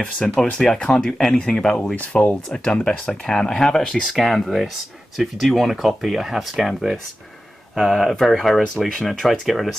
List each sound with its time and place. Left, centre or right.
0.0 s speech: centre
2.0 s speech: left
2.5 s speech: centre
4.0 s speech: centre
7.7 s speech: centre